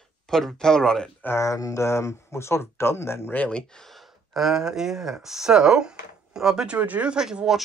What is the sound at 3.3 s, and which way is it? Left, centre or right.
Speech, left.